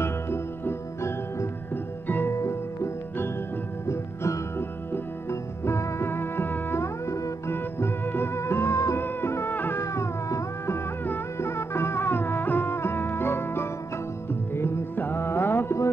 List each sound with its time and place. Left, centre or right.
0.0 s music: left
2.0 s music: left
2.3 s music: left
7.5 s music: left
8.9 s music: left
9.8 s music: left